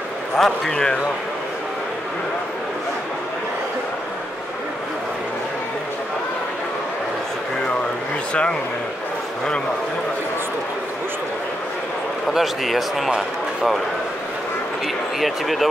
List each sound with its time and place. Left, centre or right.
0.4 s speech: centre
8.3 s speech: centre
12.3 s speech: centre
15.1 s speech: centre